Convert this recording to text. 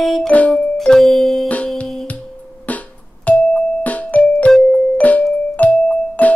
ทุกที